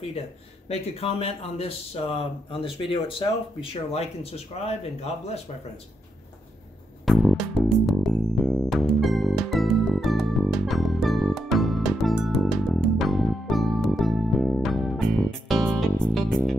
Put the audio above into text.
Free to make a comment on this video itself. Be sure to like and subscribe, and God bless, my friends.